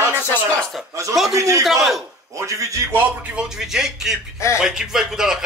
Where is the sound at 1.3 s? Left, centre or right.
Right.